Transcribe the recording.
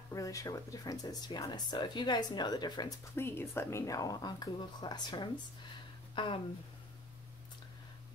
Really sure what the difference is, to be honest. So if you guys know the difference, please let me know on Google Classrooms.